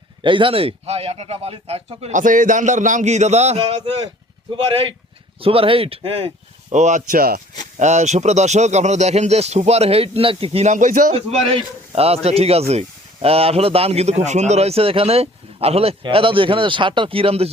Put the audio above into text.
এই ধানে? হ্যাঁ, একটা বালি 400 করে। আচ্ছা, এই ধানটার নাম কি দাদা? আছে super 8। Super height. হ্যাঁ। ও আচ্ছা। সুপ্রিয় দর্শক, আপনারা দেখেন যে সুপার হেইট না কি নাম কইছে? সুপার 8। আচ্ছা ঠিক আছে। আসলে ধান কিন্তু খুব সুন্দর হয়েছে এখানে। আসলে দাদু, এখানে সারটার কি দাম?